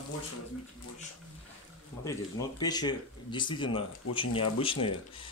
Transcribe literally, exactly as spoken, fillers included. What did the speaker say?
Больше возьмите, больше. Смотрите, ну печи действительно очень необычные.